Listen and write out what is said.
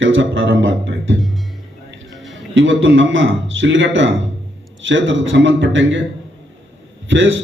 ಕೆಲಸ ಪ್ರಾರಂಭ ಆಗ್ತೈತೆ. ಇವತ್ತು ನಮ್ಮ ಶಿಡ್ಲಘಟ್ಟ ಕ್ಷೇತ್ರಕ್ಕೆ ಸಂಬಂಧಪಟ್ಟಂಗೆ ಫೇಸ್.